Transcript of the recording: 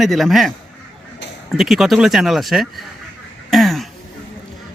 দিলাম, হ্যাঁ, দেখি কতগুলো চ্যানেল আসে।